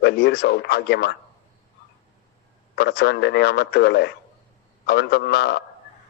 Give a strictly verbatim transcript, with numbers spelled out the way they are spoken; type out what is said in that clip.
വലിയൊരു സൗഭാഗ്യമാണ്. പടച്ചവന്റെ നിയമത്തുകളെ, അവൻ തന്ന.